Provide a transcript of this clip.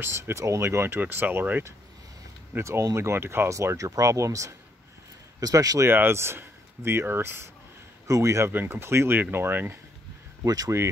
It's only going to accelerate. It's only going to cause larger problems, especially as the Earth, who we have been completely ignoring, which we